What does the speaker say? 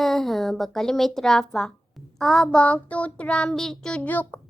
Bakalım etrafa. Aa, bankta oturan bir çocuk.